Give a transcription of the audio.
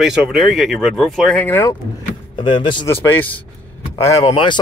Space over there, you got your red road flare hanging out. And then this is the space I have on my side.